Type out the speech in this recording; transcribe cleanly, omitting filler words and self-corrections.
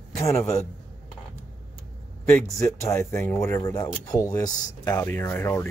Kind of a big zip tie thing or whatever that would pull this out of here. I had already